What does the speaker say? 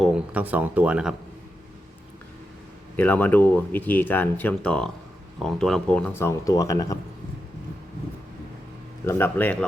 งทั้งสองตัวนะครับ เดี๋ยวเรามาดูวิธีการเชื่อมต่อของตัวลำโพงทั้งสองตัวกันนะครับ ลำดับแรกเรา